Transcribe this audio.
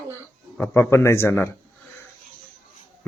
पप्पा पण नाही जाणार.